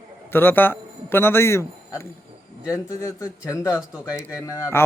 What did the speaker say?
तर आता पण आता आता ज्यांचा ज्यांचा छंद असतो, काही काही ना.